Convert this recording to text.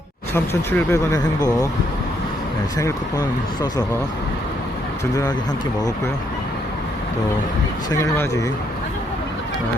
3,700원의 행복, 네, 생일 쿠폰 써서 든든하게 한 끼 먹었고요. 또 생일맞이.